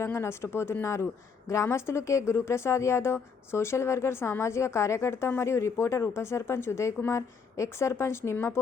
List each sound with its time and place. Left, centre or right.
0.0 s a woman's voice: left